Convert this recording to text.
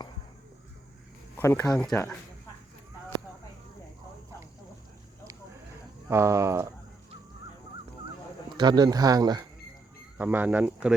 ค่อนข้างจะ การเดินทางนะ ประมาณนั้นก็เลย